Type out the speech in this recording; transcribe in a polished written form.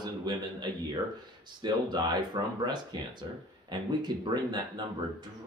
Women a year still die from breast cancer, and we could bring that number